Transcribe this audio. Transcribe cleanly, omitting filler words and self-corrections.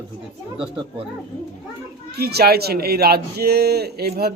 ঢুকেছে, 10টার পরে। কি চাইছেন এই রাজ্যে এইভাবে?